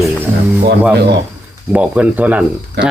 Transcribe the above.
ก่อนหวยออก บอกเพิ่นเท่านั้น ครับ